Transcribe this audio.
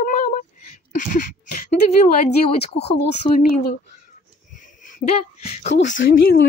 Мама. Довела девочку холосую милую. Да, холосую милую.